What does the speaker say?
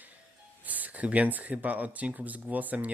Więc chyba odcinków z głosem nie.